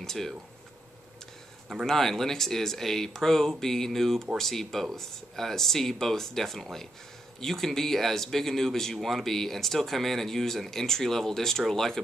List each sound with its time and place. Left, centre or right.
0.0 s speech: centre
1.9 s speech: centre